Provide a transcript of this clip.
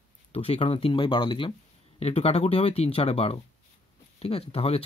তো সেই কারণে 3/12 লিখলাম। এটা একটু কাটাকুটি হবে, 3 4 12, ঠিক আছে। তাহলে।